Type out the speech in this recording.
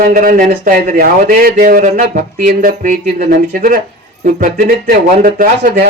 ನೆನೆಸ್ತಾ ಇದ್ರೆ, ಯಾವುದೇ ದೇವರನ್ನ ಭಕ್ತಿಯಿಂದ ಪ್ರೀತಿಯಿಂದ ನಮಿಸಿದ್ರೆ, ನೀವು ಪ್ರತಿನಿತ್ಯ ಒಂದು ತಾಸು ಧ್ಯಾನ.